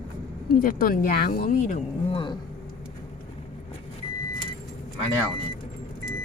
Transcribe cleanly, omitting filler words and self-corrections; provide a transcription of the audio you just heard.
มีแต่ต้นยางว่ามีดอกม่วง มาแล้วนี่